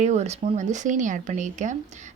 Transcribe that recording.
ஒரு ஸ்பூன் வந்து சீனி ஆட் பண்ணியிருக்கேன்.